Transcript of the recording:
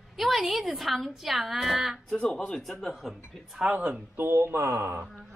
因为你一直常讲啊。这是我告诉你，真的很差很多嘛。